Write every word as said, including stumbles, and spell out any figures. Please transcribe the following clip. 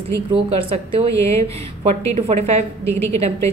Grow कर सकते हो। ये forty to forty five degree के टेम्परेचर।